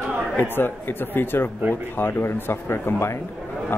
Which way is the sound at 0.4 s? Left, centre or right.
Left.